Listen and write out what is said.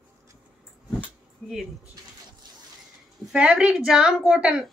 ये देखिए फैब्रिक जाम कॉटन।